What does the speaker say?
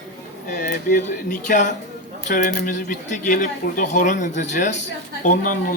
Bir nikah törenimiz bitti. Gelip burada horon edeceğiz. Ondan dolayı.